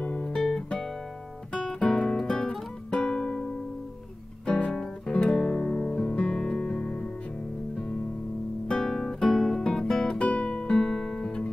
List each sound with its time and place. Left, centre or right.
0.1 s guitar: centre
1.8 s music: centre
4.5 s guitar: centre
4.7 s music: centre
8.6 s guitar: centre